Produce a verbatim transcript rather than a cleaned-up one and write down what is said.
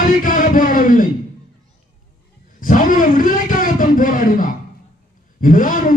சாதிக்காக போராடவில்லை, சமூக விடுதலைக்காகத்தான் போராடினார். இதுதான்.